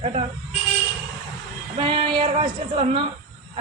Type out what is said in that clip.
കേട്ടോ. അപ്പം air hostess വന്നു.